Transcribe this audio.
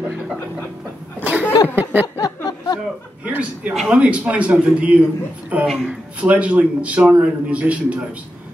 So let me explain something to you, fledgling songwriter musician types.